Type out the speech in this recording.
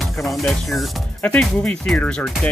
to come out next year. I think movie theaters are dead.